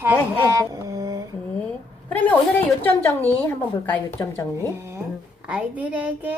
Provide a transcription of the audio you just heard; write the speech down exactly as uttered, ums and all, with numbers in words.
네. 네. 그러면 오늘의 요점 정리 한번 볼까요? 요점 정리. 네. 아이들에게.